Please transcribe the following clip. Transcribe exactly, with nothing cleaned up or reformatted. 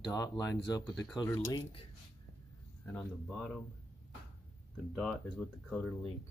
Dot lines up with the color link, and on the bottom, the dot is with the color link.